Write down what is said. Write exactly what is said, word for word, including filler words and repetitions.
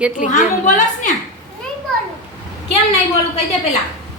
કેટલી તું હામું બોલસ ને? નહીં બોલું. કેમ નહીં બોલું? કહી દે પેલા.